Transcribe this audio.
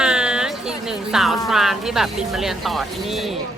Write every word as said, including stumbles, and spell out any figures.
อีกหนึ่งสาว trans ที่แบบบินมาเรียนต่อที่นี่